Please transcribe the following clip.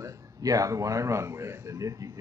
Yeah, the one I run with, and it.